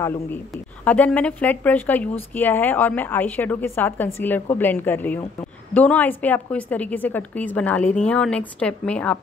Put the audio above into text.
लूँगी। और then मैंने फ्लैट ब्रश का यूज़ किया है और मैं आई शेडो के साथ कंसीलर को ब्लेंड कर रही हूँ। दोनों आइज़ पे आपको इस तरीके से कट क्रीज बना लेनी है और नेक्स्ट स्टेप में आप।